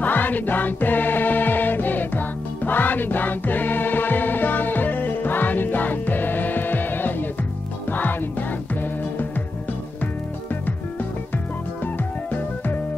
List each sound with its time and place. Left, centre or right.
0.0 s music: left
11.3 s music: left